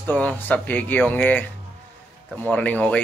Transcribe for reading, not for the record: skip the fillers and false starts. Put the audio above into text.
तो सब ठीक ही होंगे। तो मॉर्निंग हो गई।